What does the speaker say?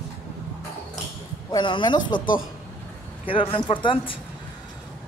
Bueno, al menos flotó, que era lo importante.